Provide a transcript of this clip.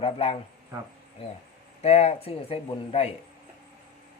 ดับล่าง ครับ เออแต่ซื้อใส่บนได้